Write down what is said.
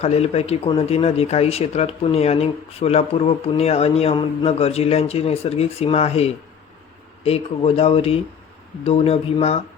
खालीलपैकी कोणती नदी काही क्षेत्रात पुणे आणि सोलापूर व पुणे आणि अहमदनगर जिल्ह्यांची नैसर्गिक सीमा आहे? 1 गोदावरी, 2 भीमा.